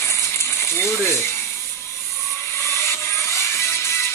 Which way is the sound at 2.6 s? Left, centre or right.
Left.